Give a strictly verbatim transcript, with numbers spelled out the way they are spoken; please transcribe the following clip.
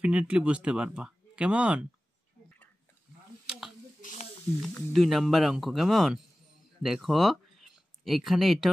Definitely বুঝতে পারবা, কেমন? দুই নাম্বার অঙ্ক, কেমন? দেখো, এখানে এটা।